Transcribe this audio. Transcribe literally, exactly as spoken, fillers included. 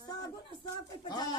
सागुन सब कोई। हाँ।